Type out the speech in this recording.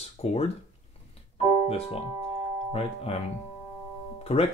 Chord, this one, right? I'm correct.